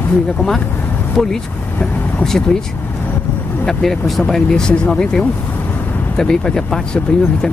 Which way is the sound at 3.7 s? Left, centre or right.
Centre.